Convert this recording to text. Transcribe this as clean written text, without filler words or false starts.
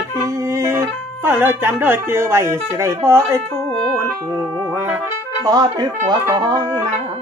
พี่ ฟังแล้วจำเด้อจื่อไว้ สิได้บ่ไอ้ทูลหัว ขอเป็นผัวของนาง